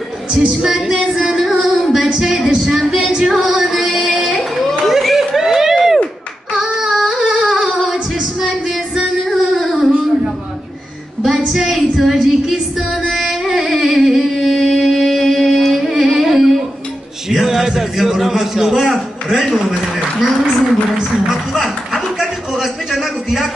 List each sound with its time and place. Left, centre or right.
1.2 s music: centre
2.1 s speech: centre
3.0 s music: centre
3.3 s music: centre
3.7 s music: centre
4.8 s a sound: centre
7.6 s singing: centre
9.2 s a sound: centre
11.2 s music: centre
13.9 s singing: centre
17.3 s a sound: centre
21.3 s music: centre
22.5 s a sound: centre